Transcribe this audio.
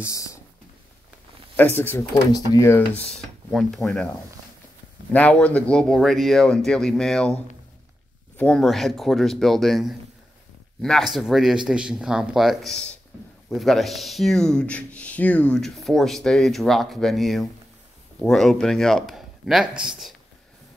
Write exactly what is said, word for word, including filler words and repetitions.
Essex Recording Studios one point oh. Now we're in the Global Radio and Daily Mail former headquarters building, massive radio station complex. We've got a huge, huge four-stage rock venue we're opening up next.